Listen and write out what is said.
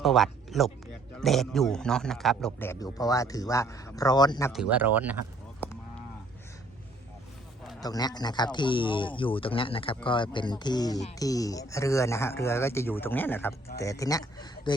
ประวัติหลบ แดดอยู่เนาะนะครับ หลบแดดอยู่เพราะว่าถือว่าร้อนนับถือว่าร้อนนะครับ ตรงเนี้ยนะครับที่อยู่ตรงเนี้ยนะครับก็เป็นที่ที่เรือนะฮะเรือก็จะอยู่ตรงเนี้ยนะครับ แต่ทีเนี้ยด้วย